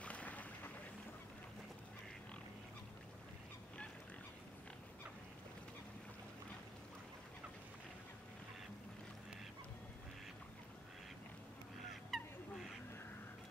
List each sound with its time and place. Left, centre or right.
0.0 s boat: centre
12.1 s fowl: centre